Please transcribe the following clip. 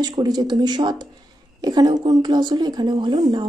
করি যে তুমি সৎ। এখানেও কোন ক্লজ হলো? এখানেও হলো নাউন।